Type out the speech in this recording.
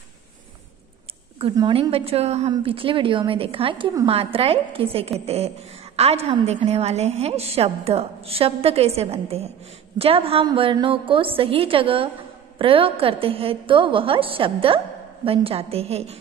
Good morning बच्चों, हम पिछले वीडियो में देखा कि मात्राएं किसे कहते हैं। आज हम देखने वाले हैं शब्द। शब्द कैसे बनते हैं। जब हम वर्णों को सही जगह प्रयोग करते हैं तो वह शब्द बन जाते हैं।